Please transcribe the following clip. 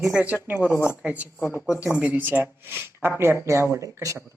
हिरव्या चटणीबरोबर खायची, कोथिंबिरीच्या, आपली आपली आवड आहे कशाबरोबर.